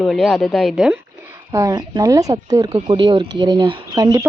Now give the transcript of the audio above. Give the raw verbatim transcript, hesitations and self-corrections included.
இல்லையா, அதுதான் இது. நல்ல சத்து இருக்கக்கூடிய ஒரு கீரைங்க. கண்டிப்பாக.